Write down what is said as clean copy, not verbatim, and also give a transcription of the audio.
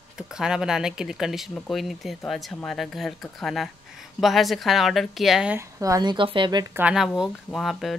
तो खाना बनाने के लिए कंडीशन में कोई नहीं थे, तो आज हमारा घर का खाना बाहर से खाना ऑर्डर किया है। तो आदमी का फेवरेट कान्हा भोग वहाँ पे।